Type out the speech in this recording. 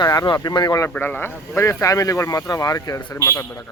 ಯಾರು ಅಭಿಮಾನಿಗಳನ್ನ ಬಿಡಲ್ಲ, ಬರೀ ಫ್ಯಾಮಿಲಿಗಳು ಮಾತ್ರ ವಾರಕ್ಕೆ ಎರಡು ಸರಿ ಮಾತ್ರ ಬಿಡೋಕೆ.